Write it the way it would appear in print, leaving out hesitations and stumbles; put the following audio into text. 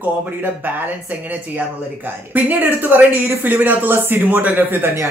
കോമഡിയുടെ balance എങ്ങനെ ചെയ്യാന്നുള്ള ഒരു കാര്യം. പിന്നീട് എടുത്തു പറയേണ്ട ഈ ഒരു ഫിലിമിനകത്തുള്ള സിനിമോട്ടോഗ്രാഫി തന്നെയാണ്.